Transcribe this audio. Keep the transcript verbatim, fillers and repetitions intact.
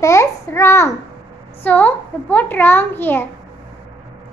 Is wrong. So you put wrong here.